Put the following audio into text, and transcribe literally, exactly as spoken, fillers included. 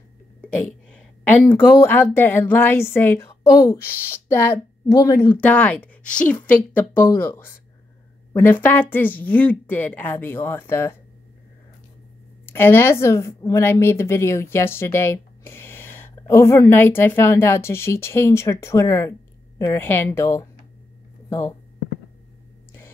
And go out there and lie saying, oh, sh- that woman who died, she faked the photos. When the fact is you did, Abby Arthur. And as of when I made the video yesterday, overnight I found out that she changed her Twitter her handle. No.